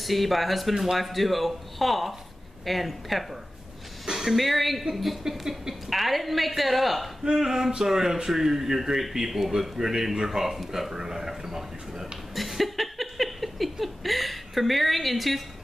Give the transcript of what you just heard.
By husband and wife duo Hoff and Pepper. Premiering, I didn't make that up. I'm sorry, I'm sure you're great people, but your names are Hoff and Pepper, and I have to mock you for that. Premiering in